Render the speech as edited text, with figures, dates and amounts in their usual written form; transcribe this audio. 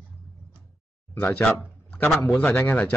Giải chậm. Các bạn muốn giải nhanh hay giải chậm?